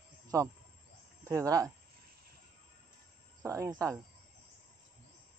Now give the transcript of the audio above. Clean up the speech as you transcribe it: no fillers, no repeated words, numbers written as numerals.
សំធ្វើសារៈសារៈយ៉ាងសៅ។